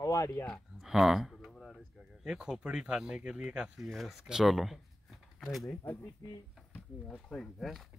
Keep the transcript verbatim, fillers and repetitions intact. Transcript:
हाँ। ये खोपड़ी फाड़ने के लिए काफी है उसका। चलो। नहीं नहीं, सही है।